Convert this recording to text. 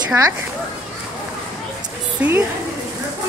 Track. See?